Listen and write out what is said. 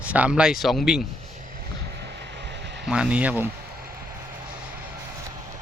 3 ไร่ 2 บิ่ง มานี้ครับผม